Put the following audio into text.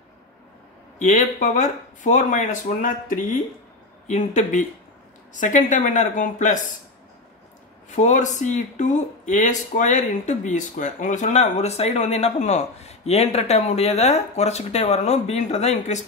A power 4 minus 1 3 into b. Second term என்ன இருக்கும்? Plus 4c2 a square into b square. உங்களுக்கு சொன்னால் ஒரு சைடு வந்து என்ன பண்ணணும்? ஏன்ற டேர்ம் உடையதை குறைச்சிக்கிட்டே வரணும், பின்றதை இன்க்ரீஸ்.